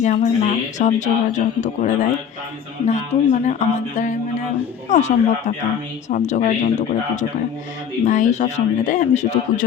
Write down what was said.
যে আমার মা সব জোগাড় যন্ত্র করে দেয়, না তো মানে আমার দ্বারা মানে অসম্ভব ব্যাপার সব জোগাড় যন্ত্র করে পুজো করা। মাই সব সামলে দেয়, আমি শুধু পুজো।